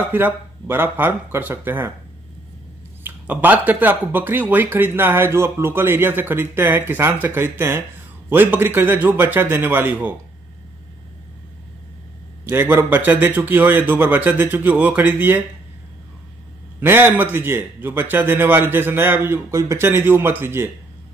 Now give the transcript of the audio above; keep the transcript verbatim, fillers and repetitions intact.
फिर आप बड़ा फार्म कर सकते हैं। अब बात करते हैं, आपको बकरी वही खरीदना है जो आप लोकल एरिया से खरीदते हैं, किसान से खरीदते हैं, वही बकरी खरीदना जो बच्चा देने वाली हो। या एक बार बच्चा दे चुकी हो या दो बार बच्चा दे चुकी हो वो खरीदिए, नया मत लीजिए। जो बच्चा देने वाली, जैसे नया अभी कोई बच्चा नहीं दी वो मत लीजिए।